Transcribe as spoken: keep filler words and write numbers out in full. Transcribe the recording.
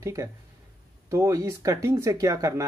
ठीक है। तो इस कटिंग से क्या करना।